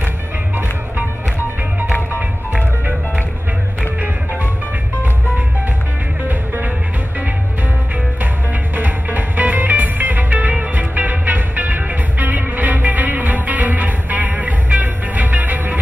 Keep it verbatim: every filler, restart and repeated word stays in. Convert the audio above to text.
(no speech)